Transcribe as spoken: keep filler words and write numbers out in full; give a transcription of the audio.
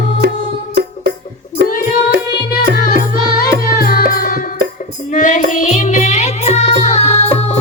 ગુરુ બિન અવર નહીં મેં.